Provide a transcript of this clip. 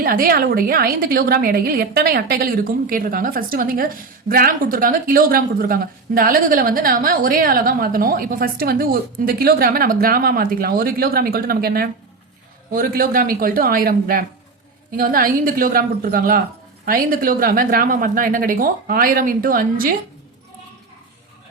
அதே அளவுடைய 5 கிலோகிராம் எடையில் எத்தனை அட்டைகள் இருக்கும் கேட்டிருக்காங்க. ஃபர்ஸ்ட் வந்து இங்க கிராம் கொடுத்துருக்காங்க, கிலோகிராம் கொடுத்துருக்காங்க. இந்த அலகுகளை வந்து நாம ஒரே அலகா மாத்தணும். இப்போ ஃபர்ஸ்ட் வந்து இந்த கிலோகிராமை நம்ம கிராமா மாத்திக்கலாம். 1 kilogram equal to நமக்கு என்ன? 1 kilogram equal to 1000 gram. இங்க வந்து 5 கிலோகிராம் கொடுத்துருக்காங்களா? 5 கிலோகிராம கிராமா மாத்தினா என்ன கிடைக்கும்? 1000 இன்ட்டு 5.